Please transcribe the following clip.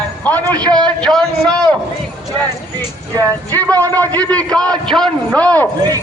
মানুষের জন্য, জীবন ও জীবিকার জন্য।